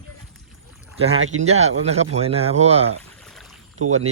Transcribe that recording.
จะหากินยากแล้วนะครับ หอยนา เพราะว่าทุกวันนี้